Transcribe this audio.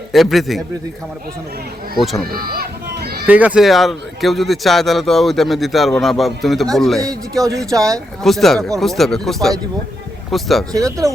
Everything. Everything খামারে পৌঁছানো পর্যন্ত। পৌঁছানো পর্যন্ত। ঠিক আছে, আর কেউ যদি চায় তাহলে তো ওই দামে দিতে পারবো না, বা তুমি তো বললে। কেউ যদি চায় খুঁজতে হবে, খুঁজতে হবে, খুঁজতে হবে। দিব। খুঁজতে হবে। সেক্ষেত্রে।